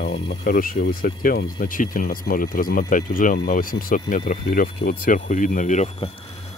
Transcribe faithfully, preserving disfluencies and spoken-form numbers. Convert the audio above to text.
Он на хорошей высоте, он значительно сможет размотать. Уже он на восемьсот метров веревки. Вот сверху видно веревка.